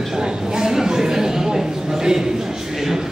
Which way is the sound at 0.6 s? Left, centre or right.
Centre.